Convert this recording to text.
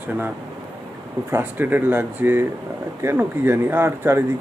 না, খুব ফ্রাস্ট্রেটেড লাগছে, কেন কি জানি। আর চারিদিকে।